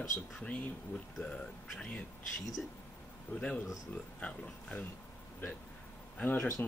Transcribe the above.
Supreme with the giant Cheez-It. But that was, I don't know. I didn't. But I know I tried some.